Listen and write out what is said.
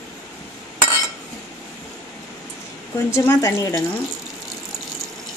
கொஞ்சமாக தண்ணி விடணும்.